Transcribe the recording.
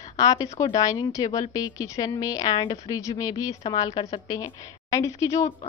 आप इसको dining table पे, किचन में एंड फ्रिज में भी इस्तेमाल कर सकते हैं। एंड इसकी जो